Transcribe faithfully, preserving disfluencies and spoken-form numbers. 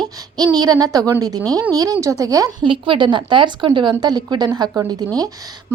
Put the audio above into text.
ಈ ನೀರನ್ನು ತೊಗೊಂಡಿದ್ದೀನಿ. ನೀರಿನ ಜೊತೆಗೆ ಲಿಕ್ವಿಡನ್ನು, ತಯಾರಿಸ್ಕೊಂಡಿರುವಂಥ ಲಿಕ್ವಿಡನ್ನು ಹಾಕ್ಕೊಂಡಿದ್ದೀನಿ.